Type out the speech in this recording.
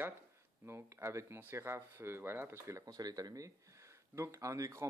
4, donc avec mon Seraph, voilà, parce que la console est allumée. Donc un écran